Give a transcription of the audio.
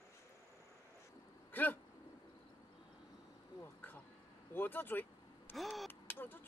可是，我靠，我这嘴，我这。